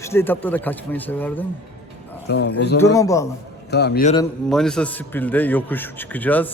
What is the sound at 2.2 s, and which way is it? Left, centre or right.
Speech, left.